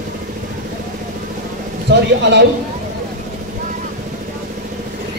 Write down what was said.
Sorry, all out.